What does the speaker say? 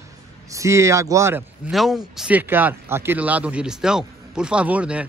Se agora não secar aquele lado onde eles estão, por favor, né?